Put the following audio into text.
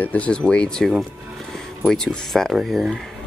This is way too fat right here.